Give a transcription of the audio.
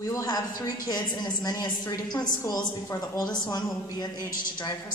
We will have 3 kids in as many as 3 different schools before the oldest one will be of age to drive.